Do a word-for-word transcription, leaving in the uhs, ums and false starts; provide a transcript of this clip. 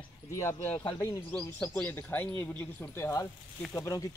जी आप खालिद भाई इनको सबको ये दिखाएंगे वीडियो की सूरत हाल कि कब्रों की।